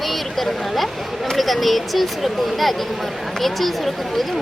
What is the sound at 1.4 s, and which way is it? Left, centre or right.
Speech, centre.